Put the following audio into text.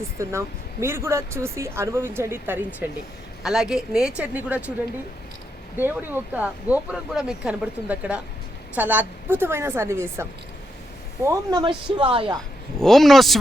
ఇస్తున్నాం. మీరు కూడా చూసి అనుభవించండి, తరించండి. అలాగే నేచర్ని కూడా చూడండి. దేవుడి యొక్క గోపురం కూడా మీకు కనబడుతుంది అక్కడ. చాలా అద్భుతమైన సన్నివేశం. ఓం నమ శివాయ. ఓం నమ.